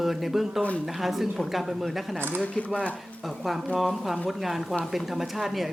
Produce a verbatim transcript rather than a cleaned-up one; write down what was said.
ในเบื้องต้นนะคะซึ่งผลการประเมินณขณะนี้ก็คิดว่าความพร้อมความงดงามความเป็นธรรมชาติเนี่ย